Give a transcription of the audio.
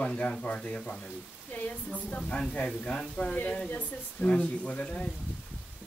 One gone far to your family. Yeah, your sister. And Ivy gone far than you. Your sister. And she older than you.